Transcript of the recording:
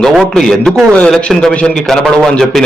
ఓట్లు ఎందుకు election commission కి కనబడవు అని చెప్పి.